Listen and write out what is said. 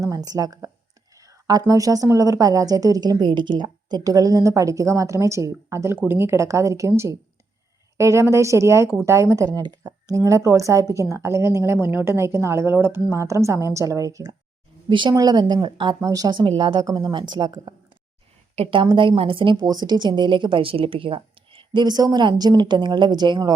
മനസ്സിലാക്കുക. ആത്മവിശ്വാസമുള്ളവർ പരാജയത്തെ ഒരിക്കലും പേടിക്കില്ല. തെറ്റുകളിൽ നിന്ന് പഠിക്കുക മാത്രമേ ചെയ്യൂ. അതിൽ കുടുങ്ങിക്കിടക്കാതിരിക്കുകയും ചെയ്യും. ഏഴാമതായി, ശരിയായ കൂട്ടായ്മ തിരഞ്ഞെടുക്കുക. നിങ്ങളെ പ്രോത്സാഹിപ്പിക്കുന്ന അല്ലെങ്കിൽ നിങ്ങളെ മുന്നോട്ട് നയിക്കുന്ന ആളുകളോടൊപ്പം മാത്രം സമയം ചെലവഴിക്കുക. വിഷമുള്ള ബന്ധങ്ങൾ ആത്മവിശ്വാസം ഇല്ലാതാക്കുമെന്ന് മനസ്സിലാക്കുക. എട്ടാമതായി, മനസ്സിനെ പോസിറ്റീവ് ചിന്തയിലേക്ക് പരിശീലിപ്പിക്കുക. ദിവസവും ഒരു 5 മിനിറ്റ് നിങ്ങളുടെ വിജയങ്ങൾ.